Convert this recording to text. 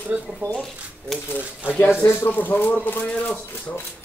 Tres, por favor. Eso es. Aquí al centro, por favor, compañeros. Eso.